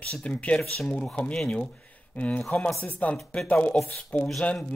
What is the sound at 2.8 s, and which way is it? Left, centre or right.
Speech, left.